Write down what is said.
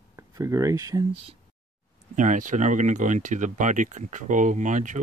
Configurations. Alright, so now we're going to go into the body control module.